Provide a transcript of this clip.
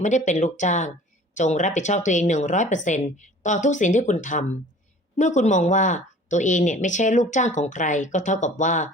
ไม่ได้เป็นลูกจ้าง จงรับผิดชอบตัวเอง 100%ต่อทุกสิ่งที่คุณทำ เมื่อคุณมองว่าตัวเองเนี่ยไม่ใช่ลูกจ้างของใคร ก็เท่ากับว่า